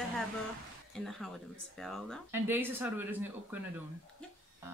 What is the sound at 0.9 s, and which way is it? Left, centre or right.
Speech, centre.